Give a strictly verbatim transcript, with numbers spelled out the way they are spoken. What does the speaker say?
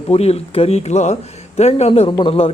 பொரியல் கறிக்கெல்லாம் தேங்காய் எண்ணெய் ரொம்ப நல்லா இருக்கும்.